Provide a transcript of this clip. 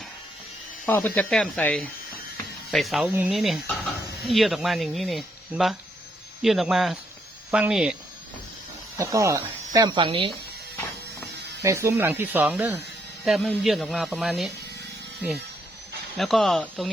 พ่อเพิ่นจะแต้มใส่เสามุมนี้นี่ ให้ยื่นออกมาอย่างนี้นี่เห็นปะ ยื่นออกมาฝั่งนี้ แล้วก็แต้มฝั่งนี้ ในซุ้มหลังที่สองเด้อแต้มให้มันยื่นออกมาประมาณนี้ นี่ แล้วก็ตรงนี้